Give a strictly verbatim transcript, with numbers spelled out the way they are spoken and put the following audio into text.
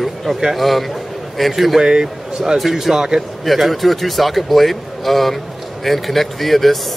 Okay. Um, and two-way, uh, two, two socket. okay. Yeah, to, to a two-socket blade, um, and connect via this.